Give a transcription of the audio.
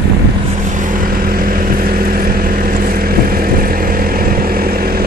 (no speech)